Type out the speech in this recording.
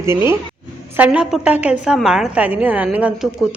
ಇದ್ದೀನಿ. ಸಣ್ಣ ಪುಟ್ಟ ಕೆಲಸ ಮಾಡ್ತಾ ಇದ್ದೀನಿ. ನನಗಂತೂ.